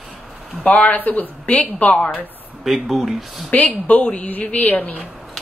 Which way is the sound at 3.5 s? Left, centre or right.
Left.